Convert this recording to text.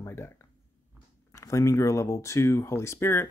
My deck. Flamingirl level 2 Holy Spirit.